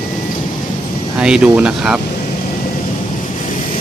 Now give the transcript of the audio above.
ให้ดูนะครับ